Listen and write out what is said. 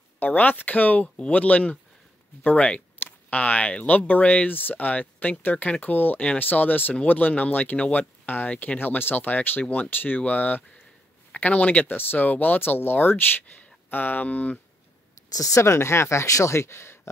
A Rothco Woodland Beret. I love berets. I think they're kind of cool, and I saw this in Woodland, and I'm like, you know what? I can't help myself. I actually want to, I kind of want to get this. So while it's a large, it's a 7.5 actually.